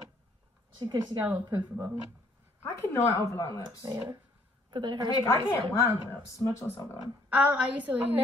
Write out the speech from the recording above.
Because she got a little poof above them. I cannot overline lips. Yeah. But they Heck, I can't line lips, much less overline. I used to use.